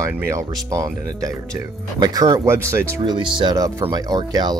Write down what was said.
Me, I'll respond in a day or two. My current website's really set up for my art gallery.